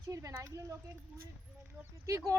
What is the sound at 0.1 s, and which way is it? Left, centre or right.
Speech, right.